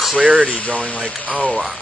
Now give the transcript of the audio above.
Clarity going like, oh,